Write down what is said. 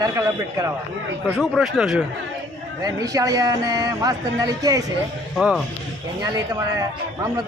આધાર card update કરાવવા. તો શું પ્રશ્ન છે? હવે નિશાળિયા અને માસ્તર નાલી કહે છે કે અહીંયા લઈ તમારે મામલતદાર.